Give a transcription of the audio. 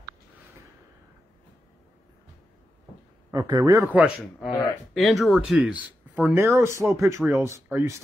Okay, we have a question. Andrew Ortiz, for narrow slow pitch reels, are you